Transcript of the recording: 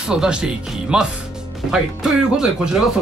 を出していきます。はい。ということで、こちらがそ